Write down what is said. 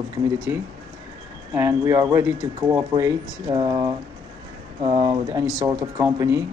Commodity, and we are ready to cooperate with any sort of company.